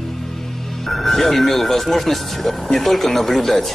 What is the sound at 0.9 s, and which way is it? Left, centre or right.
Music, centre.